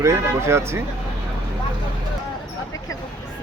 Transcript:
বসে আছি। অপেক্ষা করতেছি।